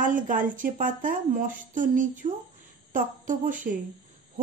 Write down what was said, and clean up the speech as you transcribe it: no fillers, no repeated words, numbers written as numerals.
গালচে পাতা মস্ত নিচু তক্তপোষে।